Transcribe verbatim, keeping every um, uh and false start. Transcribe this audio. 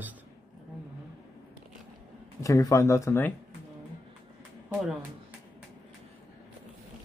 I don't know. Can we find out tonight? No. Hold on.